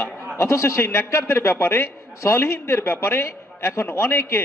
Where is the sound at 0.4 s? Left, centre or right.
Left.